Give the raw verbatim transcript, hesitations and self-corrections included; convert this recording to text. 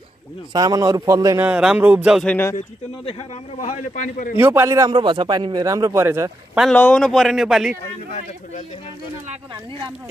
सामानहरू फल्दैन, राम्रो उब्जाउ छैन। खेती त नदेखा राम्रो भयो अहिले पानी परेर। यो पालि राम्रो भएछ, पानी राम्रो परेछ, पानी लगाउनु परेन यो पालि।